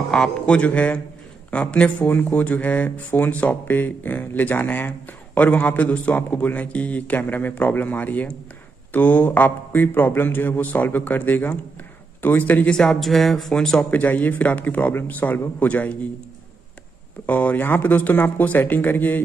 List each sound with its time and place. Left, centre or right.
0.1 s speech: centre
13.8 s speech: left
17.3 s speech: left